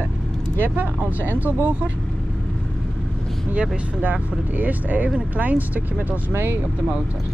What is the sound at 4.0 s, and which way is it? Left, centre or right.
Speech, right.